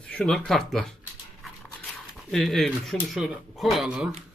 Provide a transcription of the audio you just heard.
Şunlar kartlar. Eylül, şunu şöyle koyalım.